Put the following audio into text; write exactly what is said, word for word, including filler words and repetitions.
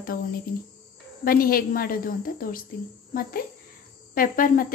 ತೊಗೊಂಡಿದ್ದೀನಿ. ಬನ್ನಿ ಹೇಗೆ ಮಾಡೋದು ಅಂತ ತೋರಿಸ್ತೀನಿ. ಮತ್ತು ಪೆಪ್ಪರ್ ಮತ್ತು.